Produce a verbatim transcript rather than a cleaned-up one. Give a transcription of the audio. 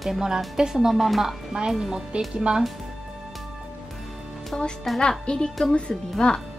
てもらって、そのまま前に持っていきます。そうしたらいりく結びは。